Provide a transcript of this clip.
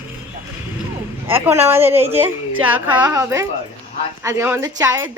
এখন আমাদের এই যে চা খাওয়া হবে। আজকে আমাদের চায়ের।